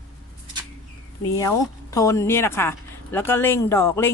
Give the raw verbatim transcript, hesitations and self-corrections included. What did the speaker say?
เหนียวทนนี่แหละค่ะ แล้วก็เร่งดอกเร่ง